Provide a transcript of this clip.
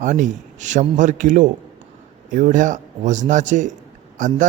आणि 100 किलो एवढ्या वजनाचे अंदाजे.